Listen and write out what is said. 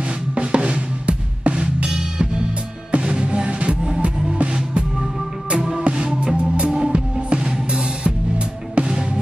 (no speech)